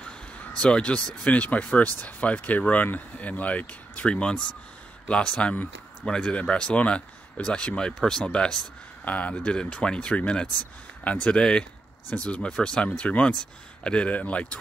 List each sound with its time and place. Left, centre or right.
0.6 s speech: centre